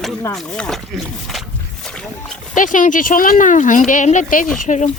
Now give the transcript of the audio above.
Tej xyoo tsis tshua muaj nag heev ces nplej teb tsis tshua zoo.